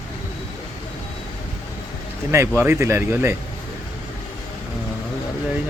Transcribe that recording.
പിന്നെ ഇപ്പോൾ അറിയത്തില്ലായിരിക്കും അല്ലേ? അത് കഴിഞ്ഞ്.